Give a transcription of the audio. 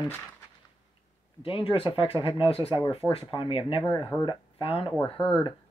Dangerous effects of hypnosis that were forced upon me. I've never found or heard